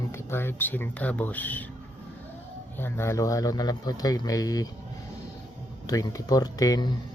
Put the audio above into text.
25 centavos. Yan, halo-halo na lang po ito. May 2014.